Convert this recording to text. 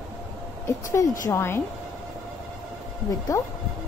It will join with the